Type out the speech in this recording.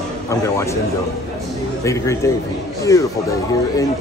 I'm gonna watch them go. Make it a great day. Beautiful day here in